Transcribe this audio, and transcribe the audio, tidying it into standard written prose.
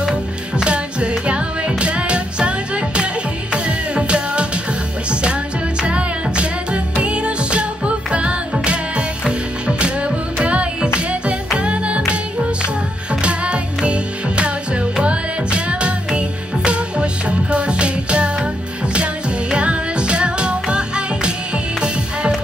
像这样没担忧，唱着歌一直走。我想就这样牵着你的手不放开，爱可不可以简简单单没有伤害？你靠着我的肩膀，你在我胸口睡着。像这样的生活，我爱你，你爱我。